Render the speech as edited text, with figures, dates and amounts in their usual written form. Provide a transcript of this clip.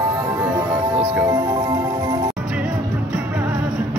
All right, let's go.